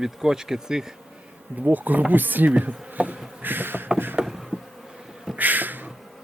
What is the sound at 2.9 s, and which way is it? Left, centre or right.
Insect, right.